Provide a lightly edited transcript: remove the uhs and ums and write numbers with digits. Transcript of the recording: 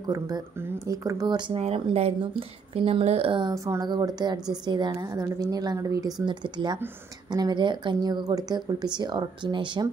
കുറുമ്പ്. ഈ കുറുമ്പ് കുറച്ച് നേരം ഉണ്ടായിരുന്നു. പിന്നെ നമ്മൾ ഫോണൊക്കെ കൊടുത്ത് അഡ്ജസ്റ്റ് ചെയ്തതാണ്. അതുകൊണ്ട് പിന്നെയുള്ള അങ്ങോട്ട് വീഡിയോസൊന്നും എടുത്തിട്ടില്ല. അങ്ങനെ ഇവർ കഞ്ഞിയൊക്കെ കൊടുത്ത് കുളിപ്പിച്ച് ഉറക്കിയതിന് ശേഷം.